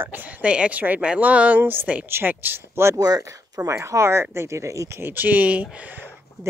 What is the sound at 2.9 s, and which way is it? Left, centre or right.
Speech, right.